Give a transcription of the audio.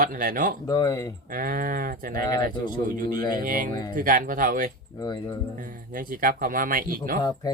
นั่นแหละเนาะ โดย จังไดก็ได้สู้ๆ อยู่ดีมีแฮงคือกันพ่อเฒ่าเอ้ย โดย โดย ยังสิกลับเข้ามาใหม่อีกเนาะ สุขภาพแข